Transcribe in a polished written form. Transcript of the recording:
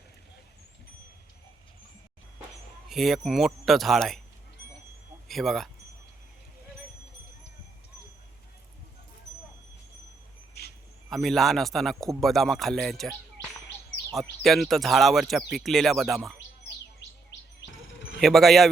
हे एक मोठं झाड आहे. हे बघा, आम्ही लहान असताना खूप बदामा खाल्ल्या यांच्या, अत्यंत झाडावरच्या पिकलेल्या बदामा. हे बघा या.